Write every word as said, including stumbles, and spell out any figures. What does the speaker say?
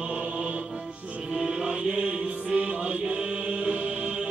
Що віра є і сила є.